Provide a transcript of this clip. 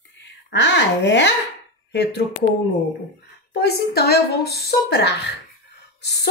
Ah, é? Retrucou o lobo. Pois então eu vou soprar.